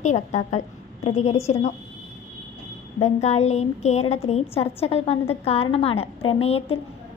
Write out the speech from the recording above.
വക്താക്കൾ പ്രതികരിച്ചിരുന്നു. ബംഗാളിലെയും കേരളത്തിലെയും ചർച്ചകൾ വന്നത് കാരണമാണ് പ്രമേയത്തിൽ.